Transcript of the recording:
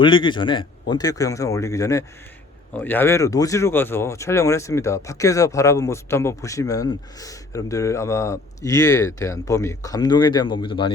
올리기 전에, 원테이크 영상을 올리기 전에 야외로 노지로 가서 촬영을 했습니다. 밖에서 바라본 모습도 한번 보시면 여러분들 아마 이해에 대한 범위, 감동에 대한 범위도 많이.